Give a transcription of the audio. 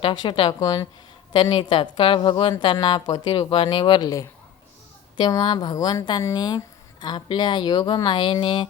कटाक्ष टाकून त्यांनी तात्काळ भगवंतांना पतिरूपाने वरले. तेव्हा भगवंतांनी आपल्या योगमायेने.